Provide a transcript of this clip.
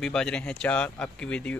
अभी बज रहे हैं 4। आपकी वीडियो।